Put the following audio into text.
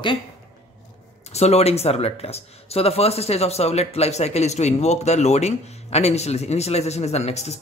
Okay. So loading servlet class. So the first stage of servlet life cycle is to invoke the loading and initialization. Initialization is the next.